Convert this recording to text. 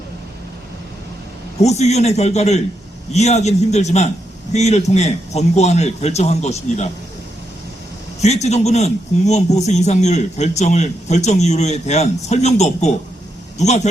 보수위원회 결과를 이해하기는 힘들지만 회의를 통해 권고안을 결정한 것입니다. 기획재정부는 공무원 보수 인상률 결정 이유에 대한 설명도 없고 누가